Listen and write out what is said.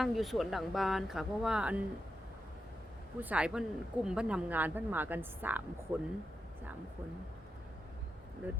นั่งอยู่สวนหลังบ้านค่ะ เพราะว่าอัน ผู้ชายเพิ่นกลุ่มเพิ่นทำงานเพิ่นมากันสามคนสามคน เลย